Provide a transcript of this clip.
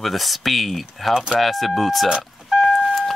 Over the speed, how fast it boots up.